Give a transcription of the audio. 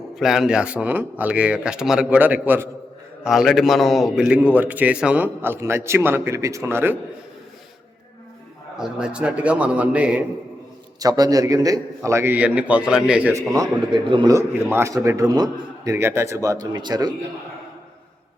Plan చేస్తాము. అలాగే కస్టమర్కి కూడా రిక్వైర్ ఆల్రెడీ మనం బిల్డింగ్ వర్క్ చేసాము. వాళ్ళకి నచ్చి మనం పిలిపించుకున్నారు. వాళ్ళకి నచ్చినట్టుగా మనం అన్నీ చెప్పడం జరిగింది. అలాగే ఇవన్నీ కొలతలన్నీ వేసేసుకున్నాం. 2 బెడ్రూములు, ఇది మాస్టర్ బెడ్రూము, దీనికి అటాచ్డ్ బాత్రూమ్ ఇచ్చారు.